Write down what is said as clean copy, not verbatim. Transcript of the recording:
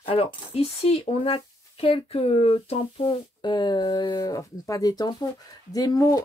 Alors, ici, on a quelques tampons, pas des tampons, des mots.